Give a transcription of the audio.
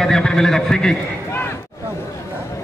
यहाँ पर मिलेगा फ्री किक।